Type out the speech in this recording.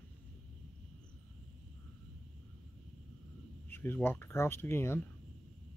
She's walked across again.